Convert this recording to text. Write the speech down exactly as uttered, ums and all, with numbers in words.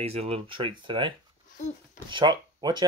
These are little treats today. Choc, watch out.